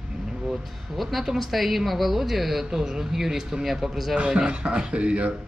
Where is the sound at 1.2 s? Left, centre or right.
Centre.